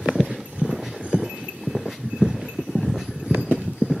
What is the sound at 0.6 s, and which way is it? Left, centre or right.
Clip-clop, right.